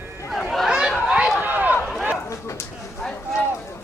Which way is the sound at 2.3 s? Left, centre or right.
Left.